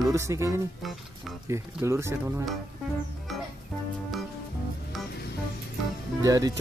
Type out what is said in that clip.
Lurus nih kayaknya nih. Oke, udah lurus ya teman-teman. Jadi.